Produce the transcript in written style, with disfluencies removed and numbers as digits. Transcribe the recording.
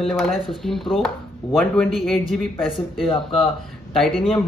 मिलने वाला है 15 प्रो 128 GB पैसे आपका टाइटेनियम।